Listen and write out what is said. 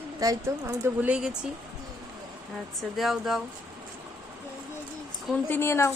তাই তো, আমি তো ভুলেই গেছি। আচ্ছা দাও দাও, খুন্তি নিয়ে নাও।